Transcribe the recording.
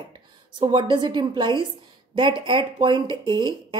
So what does it implies? That at point A,